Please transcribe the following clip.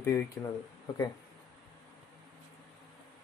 ഉപയോഗിക്കുന്നത്. ഓക്കെ.